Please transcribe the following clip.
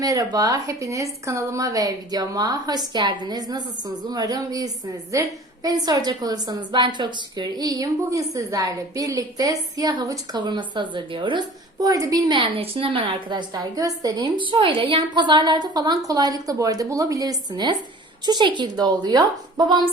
Merhaba, hepiniz kanalıma ve videoma hoş geldiniz. Nasılsınız? Umarım iyisinizdir. Beni soracak olursanız ben çok şükür iyiyim. Bugün sizlerle birlikte siyah havuç kavurması hazırlıyoruz. Bu arada bilmeyenler için hemen arkadaşlar göstereyim. Şöyle, yani pazarlarda falan kolaylıkla bu arada bulabilirsiniz. Şu şekilde oluyor. Babam